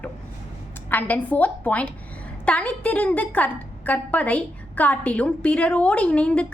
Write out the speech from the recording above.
And then fourth point, தனித்திருந்து கற்பதை காட்டிலும் பிறரோடு இணைந்து.